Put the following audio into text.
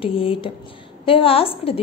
They have asked.